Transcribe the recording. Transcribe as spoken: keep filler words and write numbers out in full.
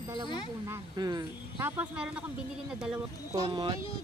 Dalawang unan. Hmm. Tapos meron akong binili na dalawang Kumot.